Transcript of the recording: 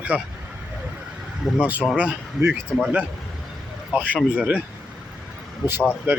Bundan sonra büyük ihtimalle akşam üzeri bu saatler.